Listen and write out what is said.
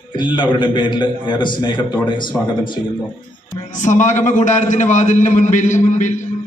എല്ലാവരുടെയും പേരിൽ ഏറെ സ്നേഹത്തോടെ സ്വാഗതം ചെയ്യുന്നു. സമാഗമ കൂടാരത്തിന്റെ വാതിലിന് മുൻപിൽ.